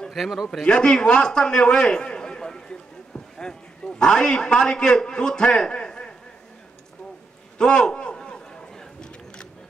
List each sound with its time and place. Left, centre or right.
0.1 s a man's voice: centre
0.5 s a man's voice: centre
7.5 s a sound: centre